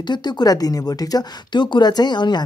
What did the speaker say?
त्यो कुरा दिने भयो, ठिक छ। त्यो कुरा चाहिँ अनि।